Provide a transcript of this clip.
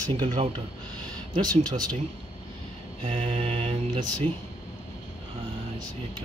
Single router. That's interesting. And let's see. I see.